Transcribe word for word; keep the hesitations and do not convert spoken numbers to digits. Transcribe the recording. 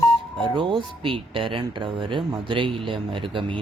Rose பீட்டர்ன்றவர் மதுரையில் இருக்க.